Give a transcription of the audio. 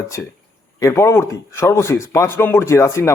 যাচ্ছে। এর পরবর্তী সর্বশেষ 5 নম্বর যে রাশির নাম।